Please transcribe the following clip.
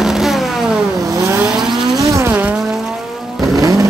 (no speech)